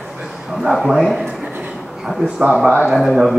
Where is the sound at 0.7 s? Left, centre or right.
Centre.